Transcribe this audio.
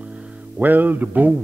Well, the boll.